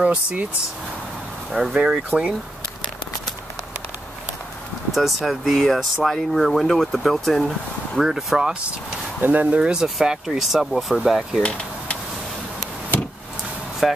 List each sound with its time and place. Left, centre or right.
0.0 s speech: right
1.5 s speech: centre
4.9 s speech: centre
9.2 s speech: right
9.6 s speech: centre
11.4 s a sound: centre
13.8 s speech: centre